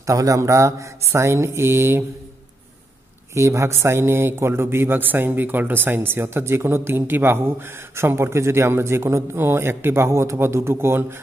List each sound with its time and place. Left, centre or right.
0.0 s speech: right
3.3 s speech: right